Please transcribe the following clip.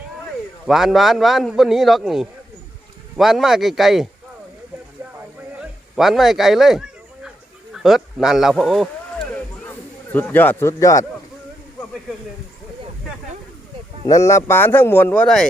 หว่าน หว่าน หว่าน บ่หนีดอกนี่ หว่านมาไกลๆ หว่านมาไกลๆ เลย เอิด นั่นแล้วพ่อ โอ้ สุดยอด สุดยอด นั่นละ ปานทั้งมวลว่าได้